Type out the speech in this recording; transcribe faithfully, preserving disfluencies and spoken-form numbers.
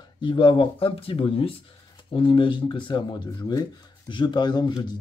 Il va avoir un petit bonus. On imagine que c'est à moi de jouer. Je, par exemple, je dis